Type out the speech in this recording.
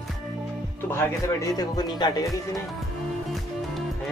तू बाहर कैसे बैठी थी? तेरे को नहीं काटेगा किसी ने?